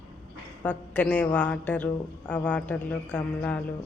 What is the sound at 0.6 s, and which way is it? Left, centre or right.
A woman's voice, centre.